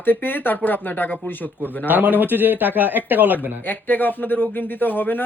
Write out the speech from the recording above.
হাতে পেয়ে তারপরে আপনার টাকা পরিশোধ করবেন। তার মানে হচ্ছে যে টাকা এক টাকাও লাগবে না, এক টাকা আপনাদের অগ্রিম দিতে হবে না।